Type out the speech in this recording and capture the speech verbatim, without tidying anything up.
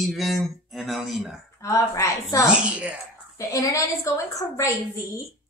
Steven and Alina. All right, so yeah. The internet is going crazy.